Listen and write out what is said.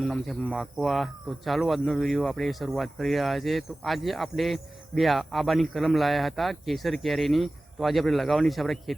નામ છે માકવા. તો ચાલો, આજનો વિડીયો આપણે શરૂઆત કરી રહ્યા છે. તો આજે આપણે બે આબાની કલમ લાવ્યા હતા કેસર કેરીની. તો આજે આપણે લગાવવાની છે આપણે.